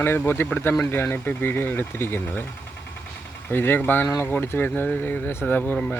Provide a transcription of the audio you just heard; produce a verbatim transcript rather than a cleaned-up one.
നിങ്ങളിത് ബോധ്യപ്പെടുത്താൻ വേണ്ടിയാണ് ഇപ്പോൾ വീഡിയോ എടുത്തിരിക്കുന്നത്. അപ്പോൾ ഇതിലേക്ക് വാഹനങ്ങളൊക്കെ ഓടിച്ച് വരുന്നത് ശ്രദ്ധാപൂർവ്വം.